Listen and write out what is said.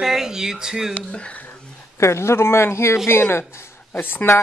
Hey YouTube. Got a little man here being a snot.